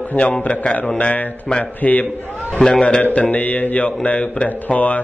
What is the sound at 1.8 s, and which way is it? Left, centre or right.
Speech, left.